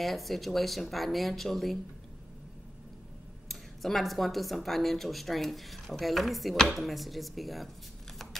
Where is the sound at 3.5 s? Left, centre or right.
Centre.